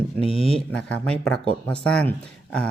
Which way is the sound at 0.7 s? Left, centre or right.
Centre.